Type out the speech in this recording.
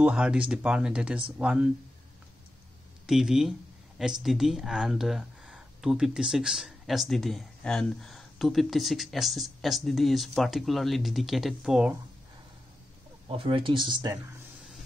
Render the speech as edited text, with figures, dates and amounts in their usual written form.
Hard disk department, that is 1 TB HDD and 256 SDD, and 256 SDD is particularly dedicated for operating system.